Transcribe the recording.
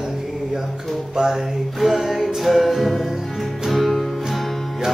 ขยับเข้าไปใกล้เธอ